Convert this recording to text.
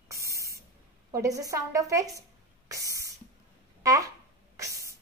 X. What is the sound of X? X. A. X.